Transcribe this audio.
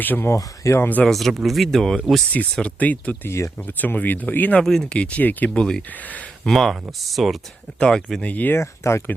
Я вам зараз зроблю відео, усі сорти тут є в цьому відео. І новинки, і ті, які були. Магнус сорт. Так він і є, так він.